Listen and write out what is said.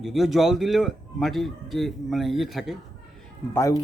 যদিও জল দিলেও মাটির যে মানে ইয়ে থাকে, বায়ু।